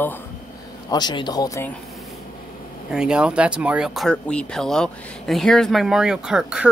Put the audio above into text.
I'll show you the whole thing. There you go. That's Mario Kart Wii pillow. And here's my Mario Kart.